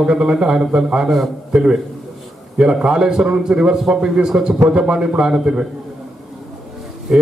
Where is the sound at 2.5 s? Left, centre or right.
Centre.